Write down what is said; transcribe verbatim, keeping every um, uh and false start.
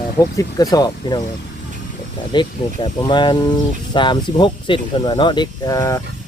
หกสิบกระสอบพี่น้องครับ แล้วก็เด็กนี่ก็ประมาณ สามสิบหกเส้นเพิ่นว่าเนาะเด็กอ่า